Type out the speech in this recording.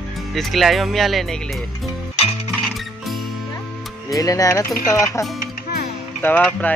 इसके लिए आई मम्मी यहाँ लेने के लिए, यही लेने आया ना तुम तवा? हाँ। तवा फ्राई।